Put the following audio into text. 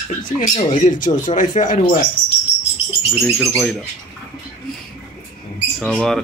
هي النوع ديال التورتو راه فيها أنواع. قريقر بيضاء. تبارك.